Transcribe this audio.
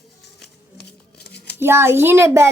Ya yine ben.